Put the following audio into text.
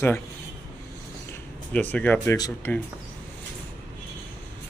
है, जैसे कि आप देख सकते हैं।